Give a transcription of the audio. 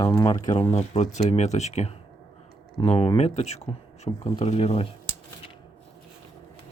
Маркером напроти цієї меточки нову меточку, щоб контролювати.